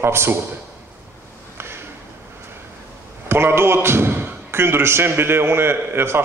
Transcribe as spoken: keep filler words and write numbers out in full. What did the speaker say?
Absurde. Po na duhet ky ndryshim, bile unë e thash.